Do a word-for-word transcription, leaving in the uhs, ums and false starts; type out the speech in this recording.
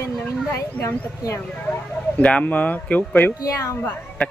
નવીનભાઈ, ગામ ટકિયા આંબા. ગામ કેવું કયું? ટકિયા આંબા.